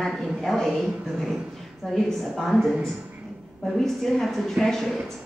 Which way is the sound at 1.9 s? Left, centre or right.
Centre.